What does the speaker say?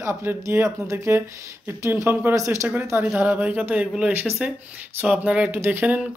Update দিয়ে আপনাদেরকে একটু ইনফর্ম করার চেষ্টা করি, তারই ধারাবাহিকতা এগুলো এসেছে। সো আপনারা একটু দেখে নিন।